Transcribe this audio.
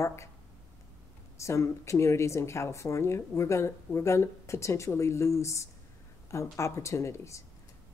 Some communities in California, we're gonna potentially lose opportunities.